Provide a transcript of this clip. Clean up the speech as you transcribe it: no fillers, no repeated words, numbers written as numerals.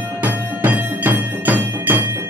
(no speech)